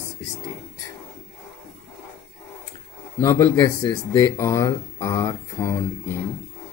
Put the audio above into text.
State. Noble gases, they all are found in